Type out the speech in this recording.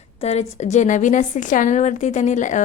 तर जे नवीन असतील चॅनलवरती त्यांनी